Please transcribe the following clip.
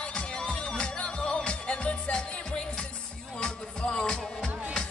I can't do it alone. And the telly rings, it's you on the phone.